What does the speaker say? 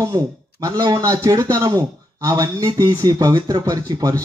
మనలో ఉన్న చెడుతనము అవన్నీ తీసి పవిత్రపరిచి.